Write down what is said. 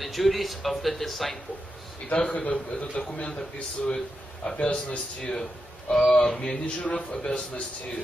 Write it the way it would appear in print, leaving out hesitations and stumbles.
The duties of the disciples. Итак, этот документ описывает обязанности менеджеров, обязанности.